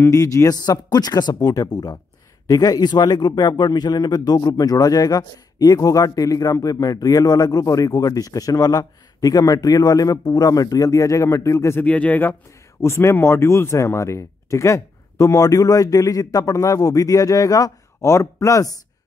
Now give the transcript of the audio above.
Hindi, GS सब कुछ का सपोर्ट है पूरा, ठीक है। इस वाले ग्रुप में आपको एडमिशन लेने पे दो ग्रुप में जोड़ा जाएगा, एक होगा टेलीग्राम पे मटेरियल वाला ग्रुप और एक होगा डिस्कशन वाला, ठीक है। मटेरियल वाले में पूरा मटेरियल दिया जाएगा। मटेरियल कैसे दिया जाएगा, उसमें मॉड्यूल्स हैं हमारे, ठीक है। तो module wise daily जितना पढ़ना है वो भी दिया जाएगा और प्लस